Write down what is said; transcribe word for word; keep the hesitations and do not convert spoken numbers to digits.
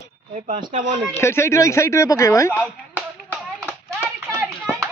ଏଇ ପାଞ୍ଚଟା ବଲ୍। ସେଇଠି ସେଇଠି ରହିକି, ସେଇଠି ରହି ପକେଇବ।